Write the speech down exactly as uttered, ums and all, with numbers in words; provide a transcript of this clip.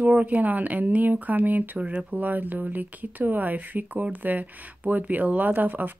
Working on a new comic to reply Lolekito. I figured there would be a lot of, of.